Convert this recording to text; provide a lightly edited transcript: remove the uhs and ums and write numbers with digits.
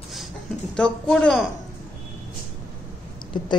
తొక్కుడు.